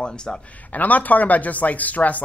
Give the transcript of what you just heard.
And stuff. And I'm not talking about just like stress.